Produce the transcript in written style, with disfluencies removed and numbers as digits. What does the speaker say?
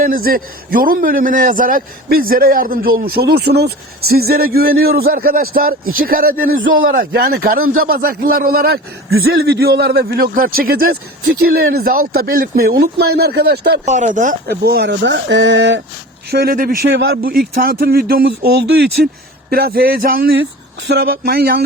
Yorum bölümüne yazarak bizlere yardımcı olmuş olursunuz. Sizlere güveniyoruz arkadaşlar. İki Karadenizli olarak, yani karınca bazaklılar olarak güzel videolar ve vloglar çekeceğiz. Fikirlerinizi altta belirtmeyi unutmayın arkadaşlar. Bu arada şöyle de bir şey var. Bu ilk tanıtım videomuz olduğu için biraz heyecanlıyız. Kusura bakmayın, yanlış.